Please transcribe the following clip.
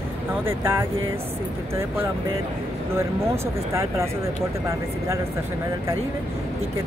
Dando detalles y que ustedes puedan ver lo hermoso que está el Palacio de Deportes para recibir a la Reina del Caribe y que